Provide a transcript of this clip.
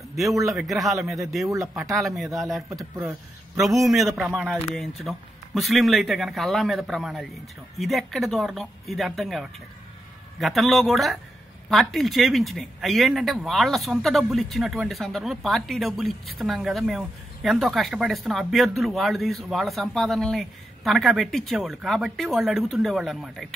దేవుళ్ళ విగ్రహాల మీద, దేవుళ్ళ పటాల మీద, లేకపోతే ప్రభువు మీద ప్రమాణాలు చేయించడం, ముస్లింలు అయితే కనుక అల్లా మీద ప్రమాణాలు చేయించడం, ఇది ఎక్కడ దారుణం? ఇది అర్థం కావట్లేదు. గతంలో కూడా పార్టీలు చేయించినాయి. అవి ఏంటంటే వాళ్ళ సొంత డబ్బులు ఇచ్చినటువంటి సందర్భంలో పార్టీ డబ్బులు ఇస్తున్నాం కదా, మేము ఎంతో కష్టపడిస్తున్నాం, అభ్యర్థులు వాళ్ళ సంపాదనల్ని తనఖా పెట్టి ఇచ్చేవాళ్ళు కాబట్టి వాళ్ళు అడుగుతుండేవాళ్ళు అనమాట.